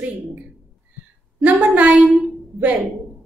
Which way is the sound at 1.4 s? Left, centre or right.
Right.